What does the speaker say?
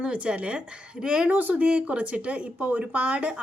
എന്ന് വെച്ചാൽ രേണു സുധിയെ കുറിച്ചിട്ട് ഇപ്പോൾ ഒരുപാട്